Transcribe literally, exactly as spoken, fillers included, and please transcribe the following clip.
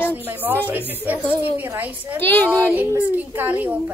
Nie, my ma skep een skeepie rys in en miskien curry op.